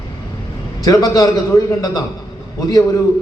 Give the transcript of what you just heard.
ചെറുപ്പക്കാർക്ക് തൊഴിൽ കണ്ടെത്താം. പുതിയ ഒരു